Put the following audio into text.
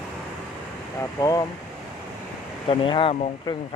ครับผม ตอนนี้5 โมงครึ่ง